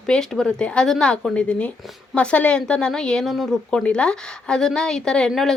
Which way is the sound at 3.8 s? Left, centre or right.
Left.